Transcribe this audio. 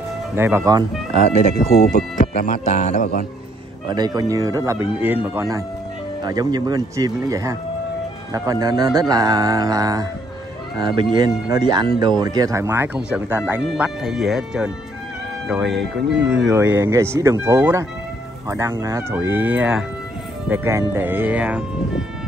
Đây bà con, đây là cái khu vực Cabramatta đó bà con. Ở đây coi như rất là bình yên bà con này, giống như mấy con chim nó vậy ha. Nó còn nó rất là bình yên, nó đi ăn đồ này kia thoải mái, không sợ người ta đánh bắt hay gì hết trơn. Rồi có những người nghệ sĩ đường phố đó, họ đang thổi để kèn để.